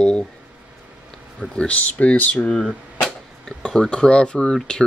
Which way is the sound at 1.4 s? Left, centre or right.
Left.